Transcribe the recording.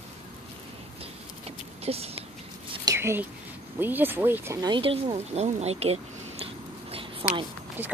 Just, okay. Will you just wait? I know you don't like it. Fine. Just go.